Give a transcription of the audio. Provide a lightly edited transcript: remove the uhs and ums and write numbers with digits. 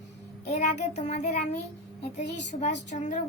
এর আগে তোমাদের আমি নেতাজি সুভাষচন্দ্র।